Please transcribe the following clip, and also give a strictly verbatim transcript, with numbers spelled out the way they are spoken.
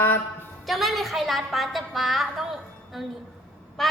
จะไม่มีใครรัดป้าแต่ป้าต้องเอานี้